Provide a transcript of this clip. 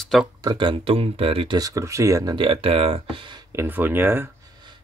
Stok tergantung dari deskripsi ya, nanti ada infonya.